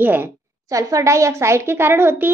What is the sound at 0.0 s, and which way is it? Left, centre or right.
Speech, right.